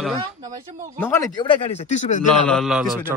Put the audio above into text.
नगर नि, एउटै गाडी छ, 30 रुपियाँ। ल ल ल ल।